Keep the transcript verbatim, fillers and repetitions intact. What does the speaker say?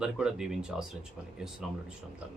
అందరికీ కూడా దీవించి ఆశీర్వదించమని యేసునామములో అడుగుచున్నాం తండ్రి.